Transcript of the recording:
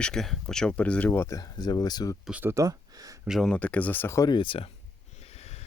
Трішки почав перезрівати. З'явилася тут пустота, вже воно таке засахарюється.